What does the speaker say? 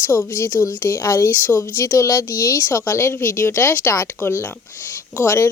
সবজি তুলতে। আর এই সবজি তোলা দিয়েই সকালের ভিডিওটা স্টার্ট করলাম। ঘরের।